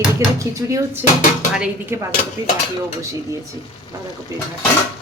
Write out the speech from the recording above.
এইদিকে তো খিচুড়ি হচ্ছে, আর এইদিকে বাঁধাকপির ঘাটিও বসিয়ে দিয়েছি, বাঁধাকপির ঘাটি।